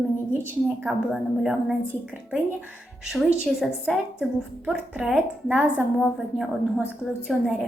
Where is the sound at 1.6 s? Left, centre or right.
Right.